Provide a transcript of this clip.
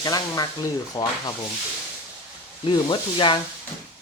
กำลังมักลื้อของครับผม ลื้อหมดทุกอย่าง